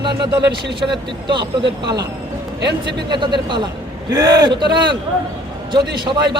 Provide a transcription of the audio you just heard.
অন্যান্য দলের শীর্ষ নেতৃত্ব আপনাদের পালা, এনসিপির নেতাদের পালা। সুতরাং যদি সবাই।